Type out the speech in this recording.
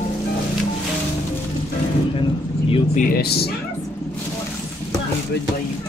Ano? UPS. Delivered by.